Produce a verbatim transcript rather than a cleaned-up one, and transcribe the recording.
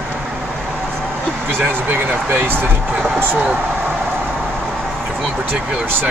Because it has a big enough base that it can absorb if one particular section.